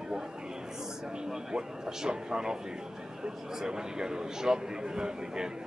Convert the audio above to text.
What a shop can't offer you. So when you go to a shop, you can only get